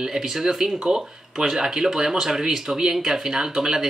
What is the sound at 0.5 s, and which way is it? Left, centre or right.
Speech, centre.